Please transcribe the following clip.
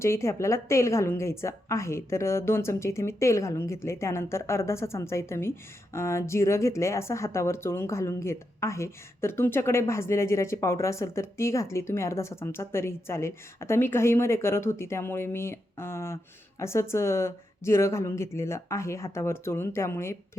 इथे आपल्याला तेल घालून घ्यायचं आहे. तर 2 चमचे इथे मी तेल घालून घेतले. त्यानंतर अर्धासा चमचा इथं मी जिरं घेतलं आहे, असं हातावर चोळून घालून घेत आहे. तर तुमच्याकडे भाजलेल्या जिऱ्याची पावडर असेल तर ती घातली तुम्ही अर्धासा चमचा तरीही चालेल. आता मी घाईमध्ये करत होती त्यामुळे मी असंच जिरं घालून घेतलेलं आहे हातावर चोळून, त्यामुळे.